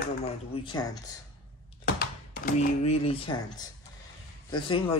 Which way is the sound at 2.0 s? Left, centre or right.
Left.